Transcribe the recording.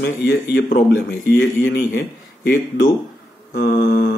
ये प्रॉब्लम है, ये नहीं है। 1 2।